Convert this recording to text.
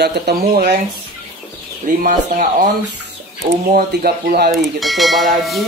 Kita ketemu range 5,5 ons, umur 30 hari. Kita coba lagi.